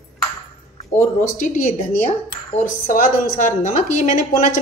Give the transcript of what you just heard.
और रोस्टेड ये धनिया और स्वाद अनुसार नमक। ये मैंने पौना